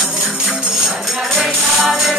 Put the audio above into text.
La reina de.